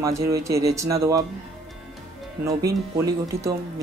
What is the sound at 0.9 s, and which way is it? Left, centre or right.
Speech, centre.